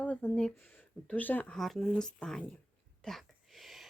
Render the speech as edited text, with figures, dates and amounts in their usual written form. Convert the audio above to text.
Вони в дуже гарному стані. Так.